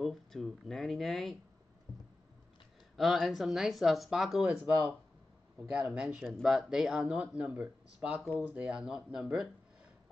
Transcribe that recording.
Both to 99. And some nice sparkle as well. Forgot to mention, but they are not numbered. Sparkles, they are not numbered.